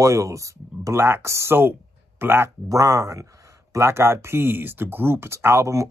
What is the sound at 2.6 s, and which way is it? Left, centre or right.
Speech, right.